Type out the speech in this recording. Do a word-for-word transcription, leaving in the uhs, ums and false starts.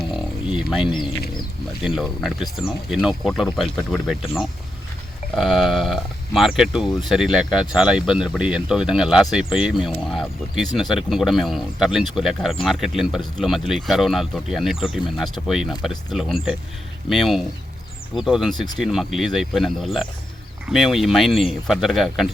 ఈ మైన్ని దీనిలో నడిపిస్తున్నాం. ఎన్నో కోట్ల రూపాయలు పెట్టుబడి పెట్టున్నాం. ఆ, మార్కెట్ సరిలేక చాలా ఇబ్బందులు పడి, ఎంతో విధంగా లాస్ అయిపోయి, మేము ఆ తీసిన సరుకును కూడా మేము తరలించుకోలేక, మార్కెట్ లేని పరిస్థితుల్లో, మధ్యలో ఈ కరోనాలతోటి అన్నిటితోటి మేము నష్టపోయిన పరిస్థితుల్లో ఉంటే, మేము two thousand sixteen మాకు లీజ్ అయిపోయినందువల్ల మేము ఈ మైన్ని ఫర్దర్గా కంటిన్యూ.